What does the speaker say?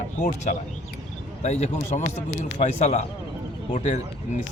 Court চালায়। তাই যখন সমস্ত কিছুর ফয়সালা কোর্টের।